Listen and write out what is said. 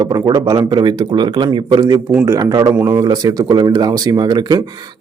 அப்புறம் கூட பலம் பெற வைத்துக் கொள்வதற்கெல்லாம் இப்போ இருந்தே பூண்டு அன்றாடம் உணவுகளை சேர்த்துக்கொள்ள வேண்டியது அவசியமாக இருக்குது.